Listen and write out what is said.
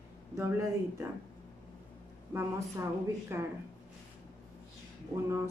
Dobladita, vamos a ubicar unos